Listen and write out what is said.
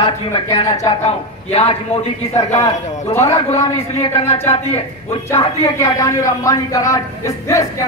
साथियों, मैं कहना चाहता हूं कि आज मोदी की सरकार दोबारा गुलामी इसलिए करना चाहती है, वो चाहती है कि अडानी और अंबानी का राज इस देश के।